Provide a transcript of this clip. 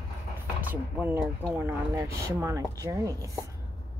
To when they're going on their shamanic journeys.